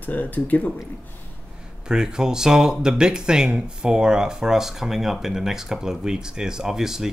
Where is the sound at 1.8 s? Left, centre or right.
Centre.